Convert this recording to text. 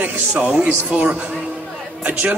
Next song is for a gentleman.